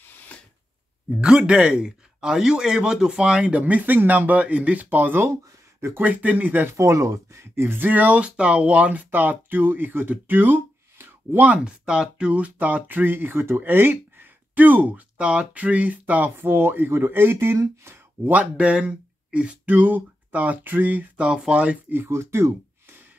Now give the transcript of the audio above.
Good day! Are you able to find the missing number in this puzzle? The question is as follows. If 0 star 1 star 2 equal to 2, 1 star 2 star 3 equal to 8, 2 star 3 star 4 equal to 18, what then is 2 star 3 star 5 equals 2?